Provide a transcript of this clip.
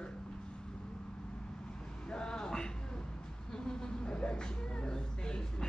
Yeah. I bet she is. Thank you.